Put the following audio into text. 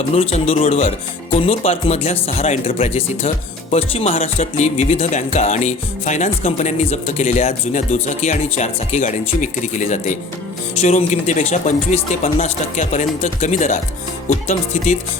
कबनूर चंदूर रोडवर कोन्नूर पार्कमधल्या सहारा एंटरप्राइजेस इथं पश्चिम महाराष्ट्रातली विविध बँका आणि फायनान्स कंपन्यांनी जप्त केलेल्या जुन्या दुचाकी आणि चारचाकी गाड्यांची विक्री केली जाते. शोरूम किमतीपेक्षा 25 ते 50 टक्क्यापर्यंत कमी दरात उत्तम स्थितीत.